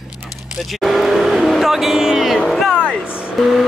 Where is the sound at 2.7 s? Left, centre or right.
Left.